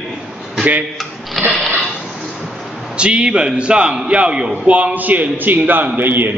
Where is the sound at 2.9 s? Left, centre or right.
Right.